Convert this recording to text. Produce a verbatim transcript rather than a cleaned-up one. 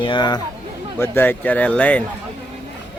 અહીંયા બધા અત્યારે લઈને.